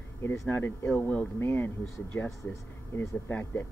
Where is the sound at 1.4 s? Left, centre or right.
Left.